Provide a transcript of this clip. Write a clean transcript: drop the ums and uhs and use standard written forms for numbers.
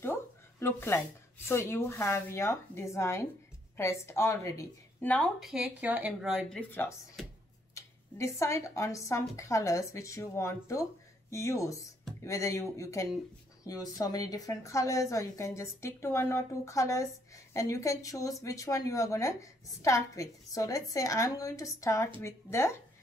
To look like. So you have your design pressed already. Now take your embroidery floss. Decide on some colors which you want to use. Whether you can use so many different colors, or you can just stick to one or two colors, and you can choose which one you are going to start with. So let's say I'm going to start with the